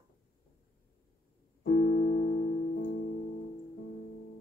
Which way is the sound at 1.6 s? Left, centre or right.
Left.